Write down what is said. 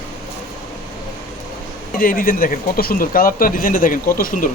এই যে এই ডিজাইনটা দেখেন কত সুন্দর, কালারটা ডিজাইনটা দেখেন কত সুন্দর।